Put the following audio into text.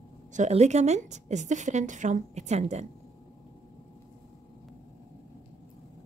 So a ligament is different from a tendon.